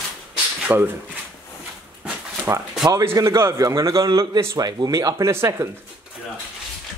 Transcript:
Go with him. Right, Harvey's going to go with you. I'm going to go and look this way. We'll meet up in a second. Yeah.